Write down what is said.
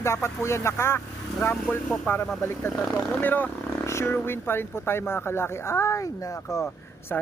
Dapat po yan naka-rumble po para mabaliktad na po ang numero. Sure win pa rin po tayo, mga kalaki. Ay, nako.